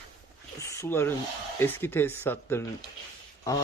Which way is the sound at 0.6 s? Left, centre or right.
Centre.